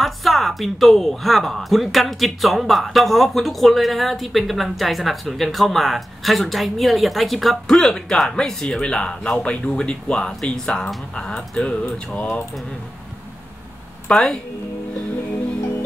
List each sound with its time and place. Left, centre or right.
0.0 s speech: centre
14.1 s speech: centre